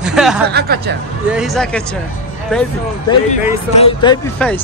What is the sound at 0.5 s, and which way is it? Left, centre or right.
Speech, right.